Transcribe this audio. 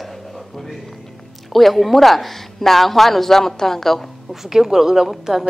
Abagore. Oya, humura, nta nkwano uzamutangaho uvuge ngo uramutanga.